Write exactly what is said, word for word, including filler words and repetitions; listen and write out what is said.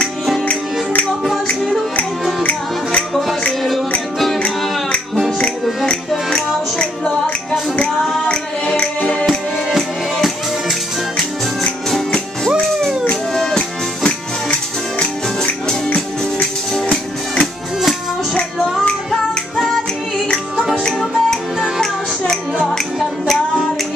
Coppa cielo metto, coppa cielo metto, coppa cielo metto, n'auciello a cantare. N'auciello a cantare, coppa cielo metto, n'auciello a cantare.